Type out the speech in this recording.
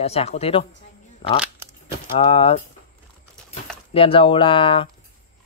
Sạc có thế thôi. Đó. Đèn dầu là.